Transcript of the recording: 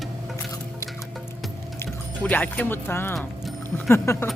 우리 아침부터.